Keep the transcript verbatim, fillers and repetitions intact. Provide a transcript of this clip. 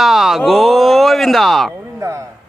Govinda.